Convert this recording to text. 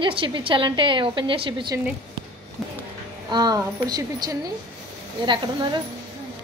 చేసి చూపించాలంటే ఓపెన్ చేసి చూపించండి. అప్పుడు చూపించండి. మీరు ఎక్కడున్నారు?